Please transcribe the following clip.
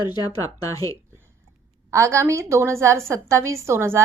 दर्जा प्राप्त आहे. आगामी 2027 2000.